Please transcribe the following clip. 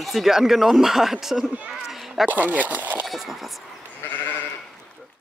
Ziege angenommen hat. Ja, komm, hier, komm, du kriegst noch was.